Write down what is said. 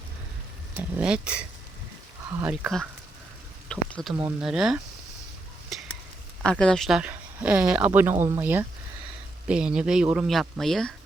Evet. Harika. Topladım onları. Arkadaşlar, abone olmayı, beğeni ve yorum yapmayı.